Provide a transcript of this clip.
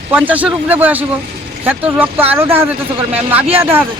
50-এর উপরে বয়স হইব, তো রক্ত আরো দেখা যেতেছে, মাবিয়া দেখা।